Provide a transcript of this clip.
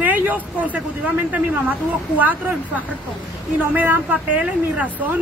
Ellos consecutivamente mi mamá tuvo 4 infartos y no me dan papeles ni razón.